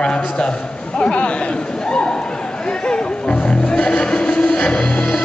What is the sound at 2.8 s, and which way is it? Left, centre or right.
Music, left.